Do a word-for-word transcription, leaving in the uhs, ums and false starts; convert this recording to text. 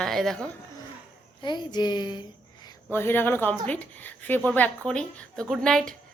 এই দেখো, এই যে মশারি টাঙানো কমপ্লিট, শুয়ে পড়বো এক্ষুনি। তো গুড নাইট।